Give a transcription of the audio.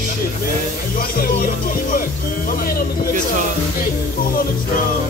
Shit, man. I tell you what, my man on the guitar, hey, cool on the drum.